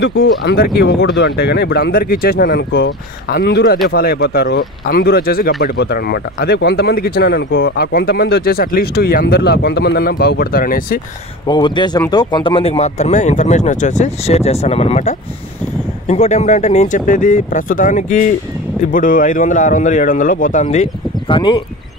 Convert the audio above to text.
ఎందుకు అందరికీ ఇవ్వకూడదు అంటే కానీ ఇప్పుడు అందరికీ ఇచ్చేసినాను అనుకో, అందరూ అదే ఫాలో అయిపోతారు, అందరూ వచ్చేసి గబ్బడిపోతారు అనమాట. అదే కొంతమందికి ఇచ్చినాను అనుకో, ఆ కొంతమంది వచ్చేసి అట్లీస్ట్ ఈ అందరిలో ఆ కొంతమంది అన్నా బాగుపడతారనేసి ఒక ఉద్దేశంతో కొంతమందికి మాత్రమే ఇన్ఫర్మేషన్ వచ్చేసి షేర్ చేస్తాను అనమాట. ఇంకోటి ఏమంటే నేను చెప్పేది ప్రస్తుతానికి ఇప్పుడు 500, 600, 700 పోతుంది. కానీ